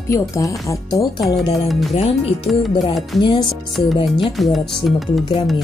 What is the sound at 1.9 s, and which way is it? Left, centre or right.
Speech, left.